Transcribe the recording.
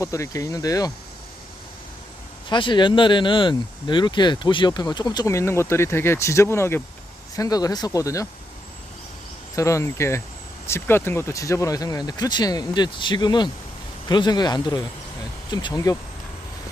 것들이 이렇게 있는데요. 사실 옛날에는 이렇게 도시 옆에 막 조금 조금 있는 것들이 되게 지저분하게 생각을 했었거든요. 저런 이렇게 집 같은 것도 지저분하게 생각했는데, 그렇지 이제 지금은 그런 생각이 안 들어요. 예, 좀 정겹.